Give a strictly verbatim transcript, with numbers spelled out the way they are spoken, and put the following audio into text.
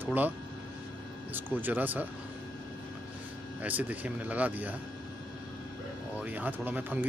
थोड़ा इसको ज़रा सा ऐसे देखिए मैंने लगा दिया है। और यहाँ थोड़ा मैं फंगी।